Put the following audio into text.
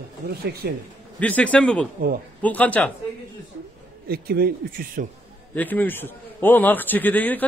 1,80. 1,80би бул? Ооба. Бул канча? 2300 сом. 2300. О, наркы чекедеги.